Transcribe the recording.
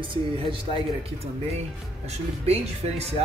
Esse Red Tiger aqui também, acho ele bem diferenciado.